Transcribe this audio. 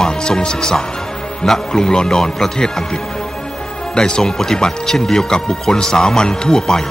างทรงศึกษา ณกรุงลอนดอนประเทศอังกฤษ ได้ทรงปฏิบัติเช่นเดียวกับบุคคลสามัญทั่วไป